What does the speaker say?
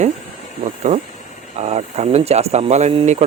మొత్తం అక్కడ నుంచి ఆ స్తంభాలన్నీ కూడా.